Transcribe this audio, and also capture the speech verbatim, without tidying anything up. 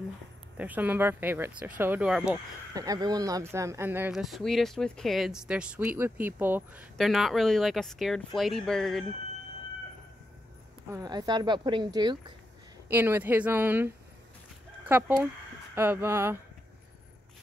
They're some of our favorites. They're so adorable and everyone loves them. And they're the sweetest with kids. They're sweet with people. They're not really like a scared flighty bird. Uh, I thought about putting Duke in with his own couple of uh,